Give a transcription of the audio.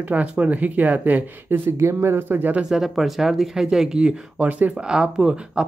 Transfer नहीं किए जाते हैं। इस गेम में दोस्तों ज़्यादा से ज़्यादा प्रचार दिखाई जाएगी और सिर्फ आप।